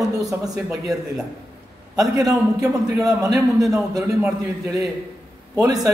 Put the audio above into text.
ಒಂದು ಸಮಸ್ಯೆ ಬಗೆಹರಿದಿಲ್ಲ. ಅದಕ್ಕೆ ನಾವು ಮುಖ್ಯಮಂತ್ರಿಗಳ ಮನೆ ಮುಂದೆ ನಾವು ಧರಣಿ ಮಾಡ್ತೀವಿ ಅಂತೇಳಿ ಪೊಲೀಸ್.